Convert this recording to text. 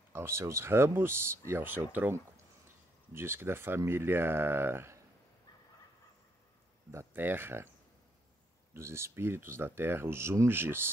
Aos seus ramos e ao seu tronco. Diz que da família da terra, dos espíritos da terra, os unges,